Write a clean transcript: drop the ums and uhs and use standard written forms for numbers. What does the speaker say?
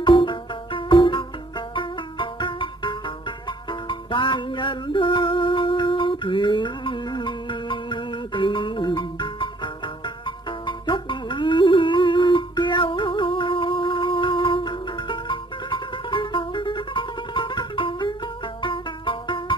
Hoàng nhân thư thủy tình trúc tiêu.